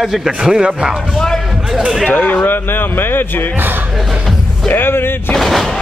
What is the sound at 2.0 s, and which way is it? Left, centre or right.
A man's voice, left.